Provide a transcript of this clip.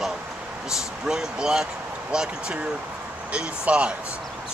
This is brilliant black interior A5.